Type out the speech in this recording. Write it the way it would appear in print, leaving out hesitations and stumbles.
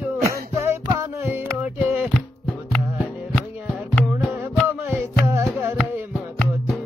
अन्त्यै पानै ओटे। उथाले रुङ्यार पुण बमै।